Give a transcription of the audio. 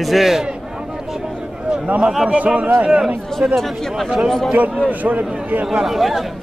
Bize namazdan sonra hemen gitse de şöyle bir yer var.